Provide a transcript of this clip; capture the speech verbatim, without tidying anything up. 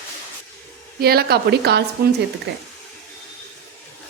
ஏலக்காய் பொடி கால் ஸ்பூன் சேர்த்துக்கிறேன்.